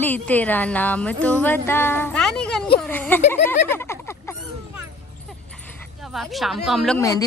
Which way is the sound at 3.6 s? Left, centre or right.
Centre.